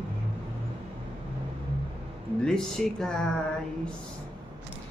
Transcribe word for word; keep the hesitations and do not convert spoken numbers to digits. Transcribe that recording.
Bless you guys.